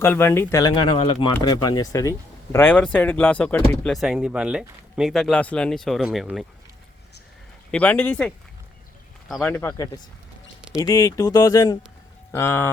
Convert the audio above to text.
Local బండి, తెలంగాణ వాళ్ళకు మాత్రమే పనిచేస్తుంది. Driver side glass ఒకటి రీప్లేస్ అయింది బండ్లే, మిగతా గ్లాసులన్నీ షోరూమే ఉన్నాయి. ఈ బండి తీసేయి, ఆ బండి పక్కట్టేసి. ఇది 2000.